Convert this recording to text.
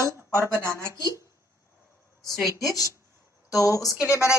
और बनाना की sweet dish. तो उसके लिए मैंने